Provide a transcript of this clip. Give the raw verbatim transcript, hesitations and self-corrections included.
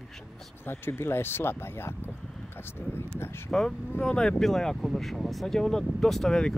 Više nisu. Znači bila je slaba jako kad ste ju našli. Pa ona je bila jako mršava. Sad je ona dosta velika.